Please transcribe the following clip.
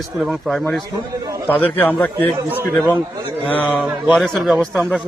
School এবং primary school, তাদেরকে আমরা কেক, বিস্কিট এবং ওআরএসের ব্যবস্থা আমরা।